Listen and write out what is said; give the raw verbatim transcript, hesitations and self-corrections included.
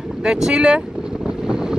De Chile.